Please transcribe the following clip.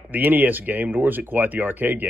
the NES game, nor is it quite the arcade game.